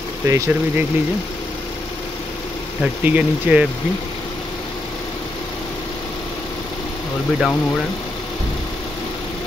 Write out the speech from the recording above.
Pressure भी देख लीजिए, 30 के नीचे है अभी, और भी डाउन हो रहा है।